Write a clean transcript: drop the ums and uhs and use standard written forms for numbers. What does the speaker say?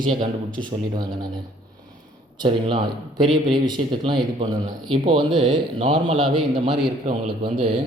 ஈஸியாக கண்டுபிடிச்சி சொல்லிவிடுவேங்க நான். சரிங்களா? பெரிய பெரிய விஷயத்துக்கெலாம் இது பண்ணணும். இப்போது வந்து நார்மலாகவே இந்த மாதிரி இருக்கிறவங்களுக்கு வந்து.